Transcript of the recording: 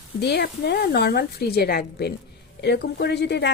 দিয়ে আপনারা নর্মাল ফ্রিজে রাখবেন। এরকম করে যদি